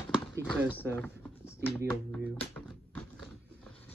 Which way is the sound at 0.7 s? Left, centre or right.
Centre.